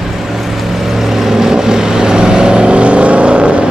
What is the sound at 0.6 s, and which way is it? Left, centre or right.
Vehicle, centre.